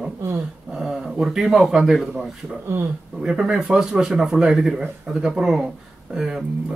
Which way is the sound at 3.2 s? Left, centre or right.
Centre.